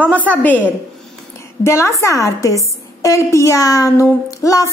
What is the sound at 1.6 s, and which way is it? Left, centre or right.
A woman's voice, left.